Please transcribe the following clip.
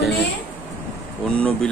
অন্য।